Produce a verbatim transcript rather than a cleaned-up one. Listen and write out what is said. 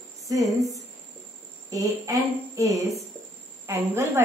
Since A N is angle.